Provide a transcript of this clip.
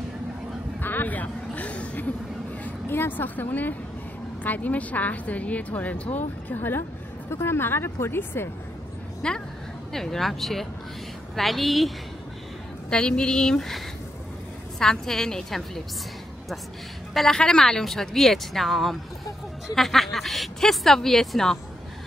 اینم ساختمون قدیم شهرداری تورنتو که حالا فکر کنم مقر پلیسه، نه نمی‌دونم چیه، ولی داریم می‌ریم سمت Nathan Phillips. بالاخره معلوم شد ویتنام. Taste of Vietnam.